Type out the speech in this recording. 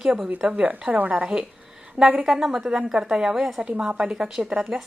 भवितव्य ठरवणार आहे. नागरिकांना मतदान करता यावं यासाठी महापालिका क्षेत्रातल्या.